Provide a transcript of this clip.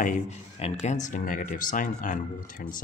and canceling negative sign on both hands.